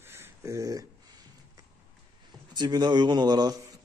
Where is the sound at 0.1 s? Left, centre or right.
Right.